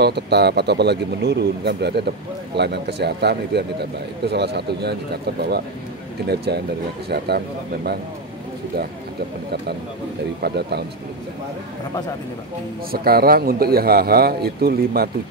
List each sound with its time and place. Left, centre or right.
0.0 s a man's voice: right
10.4 s speech: right
12.9 s a man's voice: right